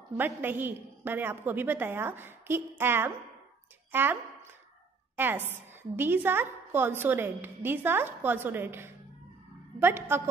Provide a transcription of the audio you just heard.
But नहीं, मैंने आपको अभी बताया कि M, M, S, these are consonant, these are consonant, but a.